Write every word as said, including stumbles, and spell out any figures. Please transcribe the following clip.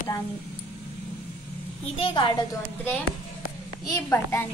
ಬಟಾಣಿ. ಇದೇಗೆ ಆಡೋದು ಅಂದರೆ ಈ ಬಟಾಣಿ.